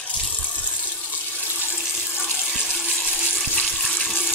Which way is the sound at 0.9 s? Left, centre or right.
Left.